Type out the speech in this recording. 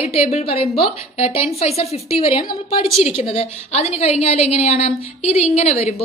Table പറയുമ്പോൾ 10 5 are 50 വരെയാണ് നമ്മൾ പഠിച്ചിരിക്കുന്നത്. അതിന് കഴിഞ്ഞാൽ എങ്ങനെയാണ്? ഇത് ഇങ്ങനെ വരുമ്പോൾ.